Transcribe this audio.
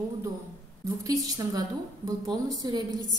В 2000 году был полностью реабилитирован.